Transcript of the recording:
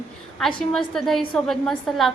अशी मस्त दहीसोबत मस्त.